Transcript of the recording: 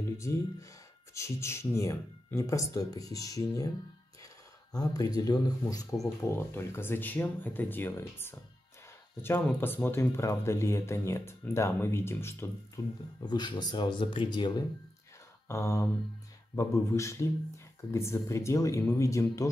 Людей в Чечне. Непростое похищение, а определенных мужского пола. Только зачем это делается? Сначала мы посмотрим, правда ли это, нет. Да, мы видим, что тут вышло сразу за пределы. Бобы вышли, как говорится, за пределы, и мы видим то,